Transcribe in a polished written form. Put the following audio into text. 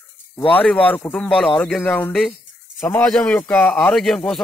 వారి వారి కుటుంబాలు ఆరోగ్యంగా ఉండి సమాజం యొక్క ఆరోగ్యం కోసం.